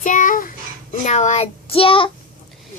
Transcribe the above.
나왔죠?